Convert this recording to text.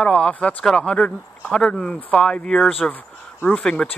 Off. That's got 105 years of roofing material.